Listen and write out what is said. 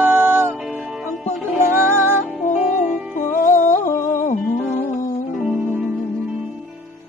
Ang paglaom ko.